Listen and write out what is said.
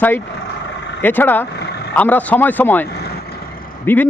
Side. এছাড়া আমরা সময় সময় বিভিন্ন।